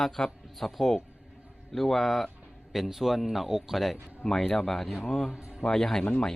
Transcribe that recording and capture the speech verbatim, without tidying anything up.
ครับสะโพก หรือว่าเป็นส่วนหน้าอกก็ได้ไหม้แล้วบาดนี้โอ้ว่าอย่าให้มันไหม้。